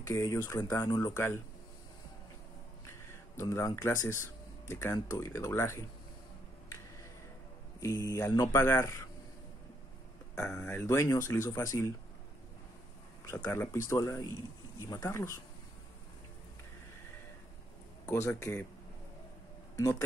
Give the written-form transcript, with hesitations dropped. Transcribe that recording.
Que ellos rentaban un local donde daban clases de canto y de doblaje. Y al no pagar al dueño se le hizo fácil sacar la pistola y matarlos. Cosa que no